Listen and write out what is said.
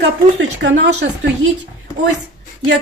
Капусточка наша стоїть ось.